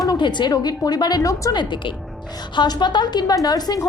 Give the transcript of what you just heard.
উঠেছে রোগীর পরিবারের লোকজনের দিকেই। হাসপাতাল কিংবা নার্সিং।